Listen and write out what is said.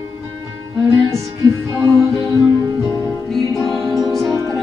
Parece que foram mil anos atrás.